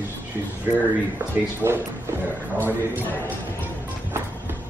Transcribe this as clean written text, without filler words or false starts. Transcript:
She's very tasteful and accommodating.